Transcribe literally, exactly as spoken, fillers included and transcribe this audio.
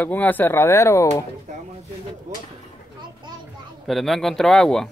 ¿Algún aserradero? Estábamos haciendo el pozo. Pero no encontró agua.